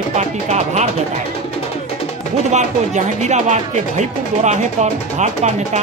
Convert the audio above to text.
Party का आभार जताया। बुधवार को जहांगीराबाद के भईपुर दोराहे पर भाजपा नेता